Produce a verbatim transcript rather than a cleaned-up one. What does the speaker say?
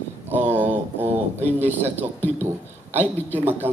or, or any set of people. Anyị bite maka.